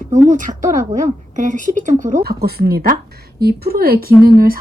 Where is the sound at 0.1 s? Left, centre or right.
Right.